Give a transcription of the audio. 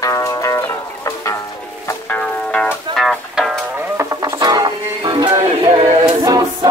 Czcimy Jezusa.